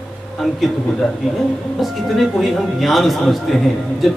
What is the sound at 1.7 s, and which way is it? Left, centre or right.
A woman's voice, centre.